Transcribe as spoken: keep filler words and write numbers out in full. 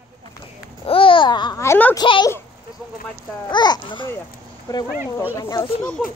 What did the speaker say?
Ugh, I'm okay. Te pongo Marta. Ugh. Nombre de ella. Pregunto, My nose.